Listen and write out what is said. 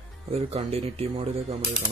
അതൊരു കണ്ടിന്യൂറ്റി മോഡിലേക്ക് നമ്മൾ.